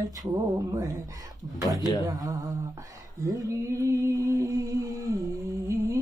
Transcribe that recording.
छो में बजा।